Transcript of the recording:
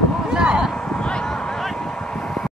Who was that?